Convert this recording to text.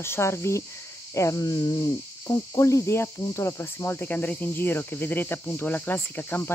Lasciarvi con l'idea appunto la prossima volta che andrete in giro, che vedrete appunto la classica campanella.